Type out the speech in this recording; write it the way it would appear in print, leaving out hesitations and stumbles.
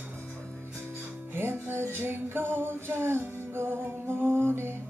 In the jingle jangle morning.